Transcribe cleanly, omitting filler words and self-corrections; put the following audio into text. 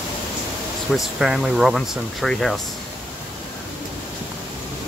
Swiss Family Robinson Treehouse.